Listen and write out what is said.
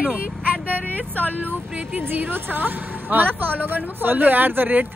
@SalluPreti0 छ, मलाई फलो गर्नु। सल्लु at the rate.